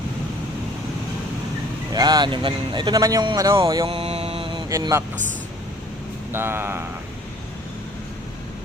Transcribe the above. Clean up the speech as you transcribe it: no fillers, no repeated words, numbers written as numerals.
Yan, yung ito naman yung ano, yung NMAX na.